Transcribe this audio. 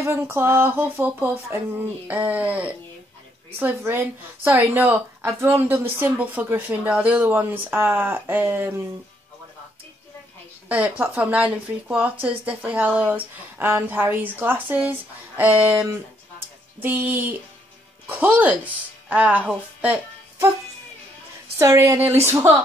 Ravenclaw, Hufflepuff and Slytherin. Sorry, no, I've only done the symbol for Gryffindor. The other ones are Platform 9 3/4, Deathly Hallows and Harry's glasses. The colours are sorry, I nearly swore.